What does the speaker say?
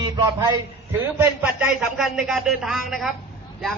ปลอดภัยถือเป็นปัจจัยสำคัญในการเดินทางนะครับ อย่าง